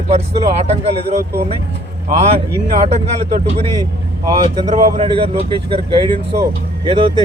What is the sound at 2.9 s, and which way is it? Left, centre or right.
Speech, right.